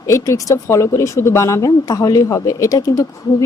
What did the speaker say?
এই ট্রিক্সটা ফলো করে শুধু বানাবেন, তাহলেই হবে। এটা কিন্তু খুবই